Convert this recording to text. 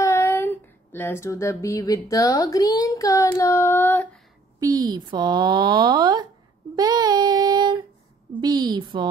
Let's do the B with the green color. B for bear. B for